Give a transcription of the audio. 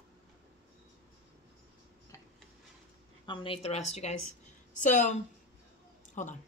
Okay. I'm gonna eat the rest, you guys. So, hold on.